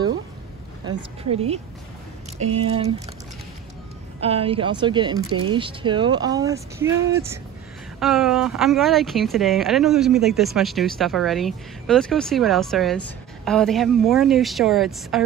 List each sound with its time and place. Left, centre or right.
0.8 s speech: centre
4.2 s speech: centre